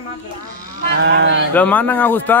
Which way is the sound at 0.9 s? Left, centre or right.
Right.